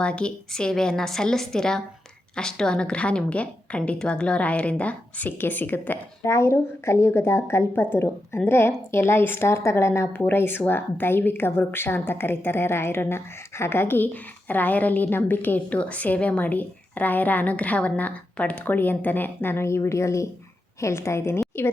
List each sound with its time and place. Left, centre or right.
0.0 s a woman's voice: centre; by 6.0 s left
6.2 s speech: left